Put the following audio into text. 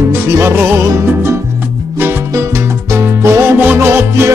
Un cimarrón, como no.